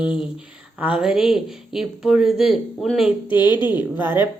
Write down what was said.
அவரே இப்பொழுது உன்னை தேடி வர.